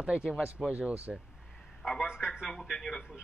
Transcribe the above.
Этим воспользовался. А вас как зовут, я не расслышал.